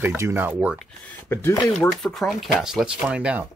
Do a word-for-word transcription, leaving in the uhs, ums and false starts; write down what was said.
They do not work. But do they work for Chromecast? Let's find out.